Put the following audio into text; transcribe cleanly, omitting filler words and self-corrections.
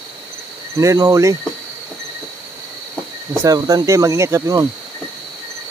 Hindi rin mahuli. Basta importante, mag-ingat ka, Pimon.